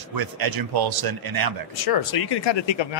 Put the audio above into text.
with Edge Impulse and Ambiq? Sure. So you can kind of think of